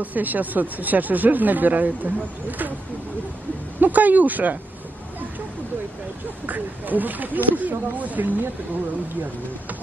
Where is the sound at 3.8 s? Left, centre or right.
Right.